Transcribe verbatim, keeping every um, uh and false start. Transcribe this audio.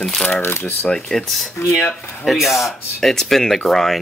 And forever, just like, it's... Yep, we it's, got... It's been the grind.